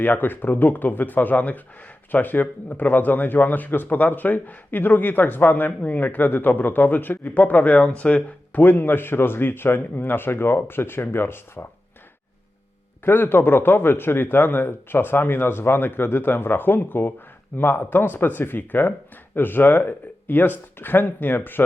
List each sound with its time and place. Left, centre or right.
0.0 s speech: left
13.1 s speech: left